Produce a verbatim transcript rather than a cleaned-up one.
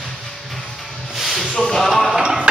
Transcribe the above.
It's something like that.